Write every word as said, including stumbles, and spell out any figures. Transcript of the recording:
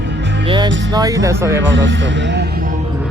Więc no idę sobie po prostu.